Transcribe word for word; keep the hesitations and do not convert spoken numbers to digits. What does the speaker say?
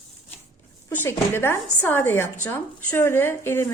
Bu şekilde ben sade yapacağım. Şöyle elimi